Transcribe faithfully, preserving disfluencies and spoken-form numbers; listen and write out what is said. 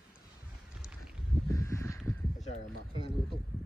太吓人吧？看看这个洞。